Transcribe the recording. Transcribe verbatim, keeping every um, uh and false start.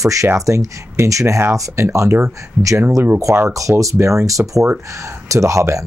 For shafting, inch and a half and under generally require close bearing support to the hub end.